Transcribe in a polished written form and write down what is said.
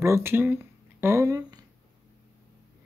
Blocking on.